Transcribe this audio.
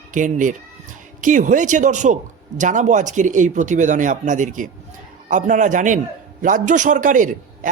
কেন্দ্রের। কি হয়েছে দর্শক, জানাবো আজকের এই প্রতিবেদনে আপনাদেরকে। আপনারা জানেন, রাজ্য সরকারের